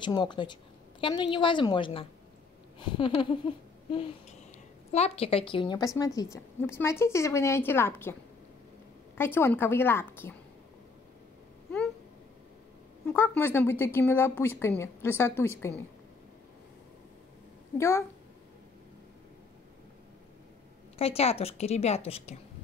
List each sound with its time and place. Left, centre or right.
0.0 s a woman's voice: centre
13.1 s speech: centre
17.7 s speech: centre
21.0 s a woman's voice: left